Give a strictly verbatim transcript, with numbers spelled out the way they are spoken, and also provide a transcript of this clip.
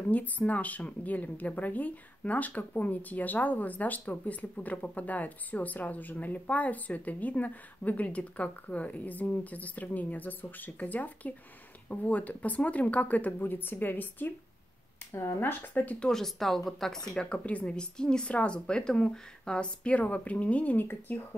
Сравнить с нашим гелем для бровей. Наш, как помните, я жаловалась, да, что если пудра попадает, все сразу же налипает, все это видно, выглядит как, извините за сравнение, засохшие козявки. Вот, посмотрим, как этот будет себя вести. Наш, кстати, тоже стал вот так себя капризно вести, не сразу, поэтому с первого применения никаких